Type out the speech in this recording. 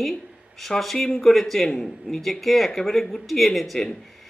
সসীম করেছেন, নিজেকে একেবারে গুটিয়ে এনেছেন।